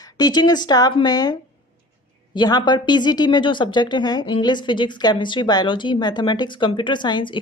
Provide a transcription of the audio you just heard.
teaching staff में यहाँ पर पीजीटी में जो सब्जेक्ट हैं English, physics, chemistry, biology, mathematics, computer science,